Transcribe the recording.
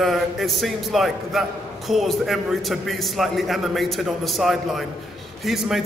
It seems like that caused Emery to be slightly animated on the sideline. He's made